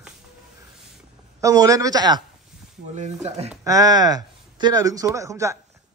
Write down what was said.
Ngồi lên mới chạy à? Ngồi lên chạy. À, thế là đứng xuống lại không chạy.